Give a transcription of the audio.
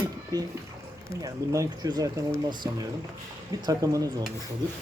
Bir, yani bundan küçüğü zaten olmaz sanıyorum. Bir takımınız olmuş olur.